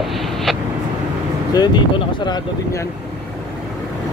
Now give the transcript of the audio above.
So yun dito, nakasarado din yan.